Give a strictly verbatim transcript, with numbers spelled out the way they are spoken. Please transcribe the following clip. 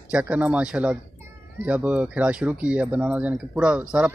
Check करना माशाल्लाह, जब खिराज शुरू की है बनाना, यानी कि पूरा सारा।